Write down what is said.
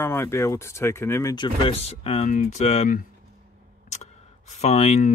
I might be able to take an image of this and find